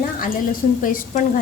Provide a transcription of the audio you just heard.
आलं लसूण पेस्ट पण.